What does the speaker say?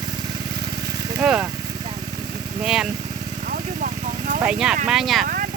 เออ แมน เอาอยู่หม่องของเขา ไปยากมายาก